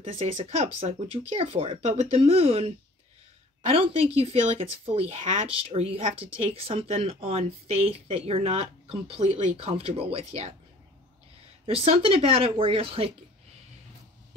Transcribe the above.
This Ace of Cups, like, would you care for it? But with the Moon, I don't think you feel like it's fully hatched or you have to take something on faith that you're not completely comfortable with yet. There's something about it where you're like,